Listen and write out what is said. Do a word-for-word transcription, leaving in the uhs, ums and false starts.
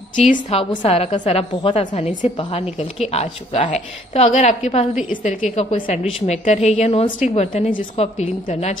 चीज़ था वो सारा का सारा बहुत आसानी से बाहर निकल के आ चुका है। तो अगर आपके पास भी इस तरीके का कोई सैंडविच मेकर है या नॉन स्टिक बर्तन है जिसको आप क्लीन करना